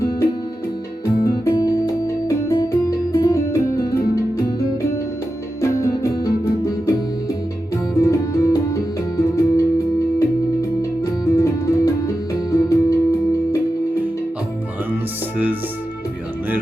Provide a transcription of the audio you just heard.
Apansız uyanır.